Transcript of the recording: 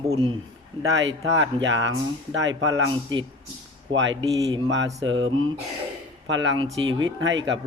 บุญได้ธาตุหยางได้พลังจิต ฝ่ายดีมาเสริม พลังชีวิตให้กับ